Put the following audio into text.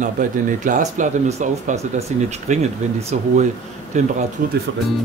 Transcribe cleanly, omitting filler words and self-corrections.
Bei den Glasplatten müsst ihr aufpassen, dass sie nicht springen, wenn die so hohe Temperaturdifferenz.